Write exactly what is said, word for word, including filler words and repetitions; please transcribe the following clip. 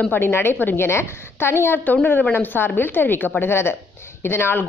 பணி நடைபெறும் என தனியார் தொண்டு நிறுவனம் சார்பில் தெரிவிக்கப்படுகிறது. இதனால்.